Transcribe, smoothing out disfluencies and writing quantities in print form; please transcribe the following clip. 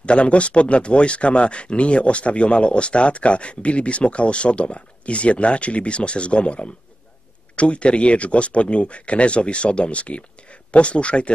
Da nam Gospod nad vojskama nije ostavio malo ostatka, bili bismo kao Sodoma, izjednačili bismo se s Gomorom. Čujte riječ Gospodnju, knezovi sodomski. Poslušajte.